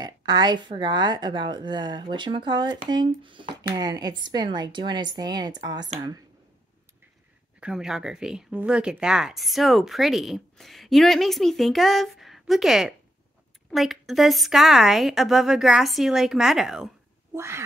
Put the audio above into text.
I forgot about the whatchamacallit thing, and it's been like doing its thing, and it's awesome. The chromatography. Look at that. So pretty. You know what it makes me think of? Look at like the sky above a grassy like meadow. Wow.